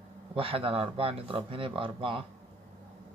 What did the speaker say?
1 على 4 نضرب هنا يبقى 4.